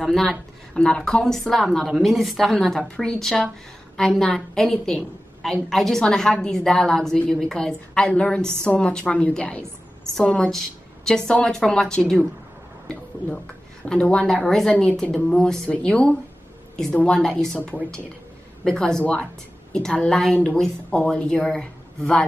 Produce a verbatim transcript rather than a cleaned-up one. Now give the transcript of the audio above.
I'm not, I'm not a counselor, I'm not a minister, I'm not a preacher, I'm not anything. I, I just wanna have these dialogues with you because I learned so much from you guys. So much, just so much from what you do. Look, and the one that resonated the most with you is the one that you supported. Because what? It aligned with all your values.